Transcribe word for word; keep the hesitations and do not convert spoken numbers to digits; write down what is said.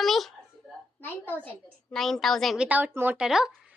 Nine thousand. Nine thousand without motor.